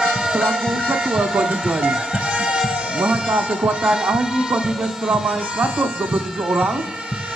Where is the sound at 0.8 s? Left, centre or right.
Right.